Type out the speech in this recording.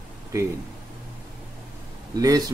10. Less.